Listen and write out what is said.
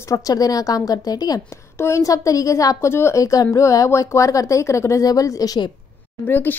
Structure देने का काम करते हैं, ठीक है। तो इन सब तरीके से आपका जो एक एम्ब्रियो है वो एक्वायर करता है एक recognisable shape. Embryo की।